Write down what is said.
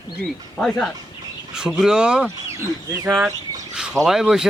জি হয় স্যার। সুপ্রিয়। জি স্যার। সবাই বসে।